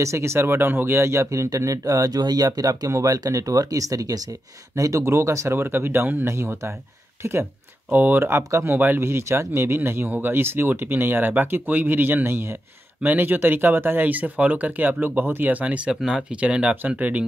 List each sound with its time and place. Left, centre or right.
0.0 s speech: right
5.0 s speech: right
6.2 s speech: right
7.9 s speech: right